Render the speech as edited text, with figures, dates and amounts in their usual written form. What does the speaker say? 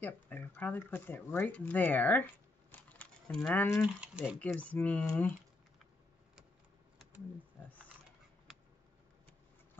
Yep, I would probably put that right there. And then that gives me, what is this?